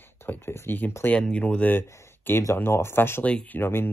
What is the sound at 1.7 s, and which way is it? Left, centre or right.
Speech, left.